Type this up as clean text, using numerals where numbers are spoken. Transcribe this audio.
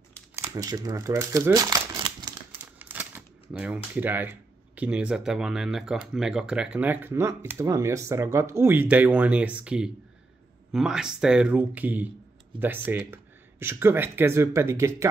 Lássuk már a következőt. Nagyon király kinézete van ennek a Mega Cracknek. Na, itt valami összeragadt. Új, de jól néz ki! Master Rookie, de szép. És a következő pedig egy